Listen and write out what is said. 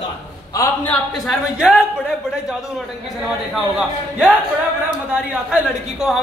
आपने आपके शहर में ये बड़े बड़े जादू नौटंकी सिनेमा देखा होगा, ये बड़ा बड़ा मदारी आता है लड़की को।